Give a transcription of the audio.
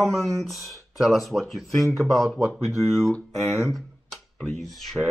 Comment, tell us what you think about what we do, and please share.